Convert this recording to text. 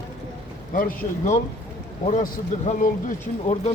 Karşı yol orası tıkalı olduğu için oradan.